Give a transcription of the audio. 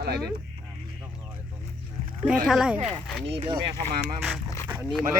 อะไรดิ แม่เท่าไหร่ อันนี้เด้อ แม่เข้ามามามา อันนี้ มา